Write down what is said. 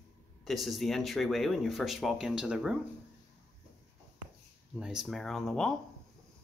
This is the entryway when you first walk into the room. Nice mirror on the wall.